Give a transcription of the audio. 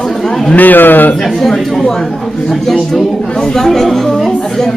Mais À bientôt. Au revoir, Dany. À bientôt.